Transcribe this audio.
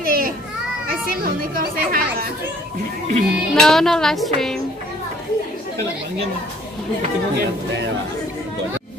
I sim 同你講 say hi 啦。 No, no live stream.